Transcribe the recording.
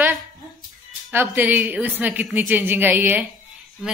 अब तेरी उसमें कितनी चेंजिंग आई है?